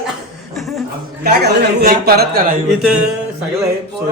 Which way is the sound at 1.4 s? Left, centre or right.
Right.